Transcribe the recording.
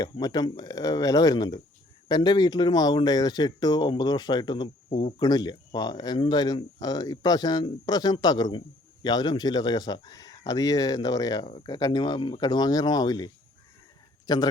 മറ്റും വില വരുന്നുണ്ട്. ഇപ്പം എന്റെ വീട്ടിലൊരു മാവുണ്ട്, ഏകദേശം 8-9 വർഷമായിട്ടൊന്നും പൂക്കണില്ല. അപ്പോൾ എന്തായാലും ഇപ്രാവശ്യം തകർക്കും, യാതൊരു സംശയമില്ലാത്ത കേസാണ്. അത് ഈ എന്താ പറയുക, കടുമാങ്ങ മാവില്ലേ, ചന്ദ്ര.